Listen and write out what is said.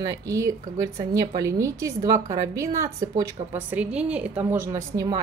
И, как говорится, не поленитесь. Два карабина, цепочка посередине. Это можно снимать.